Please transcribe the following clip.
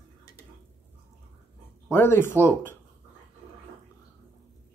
Why do they float?